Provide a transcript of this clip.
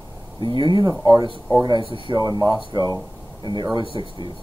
The Union of Artists organized a show in Moscow in the early 60s.